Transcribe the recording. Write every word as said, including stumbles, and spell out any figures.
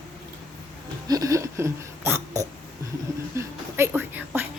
Ay, uy, ay.